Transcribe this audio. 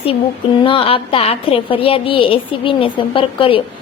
Book ન આપતા આખરે ફરિયાદીએ એસીબીને સંપર્ક કર્યો.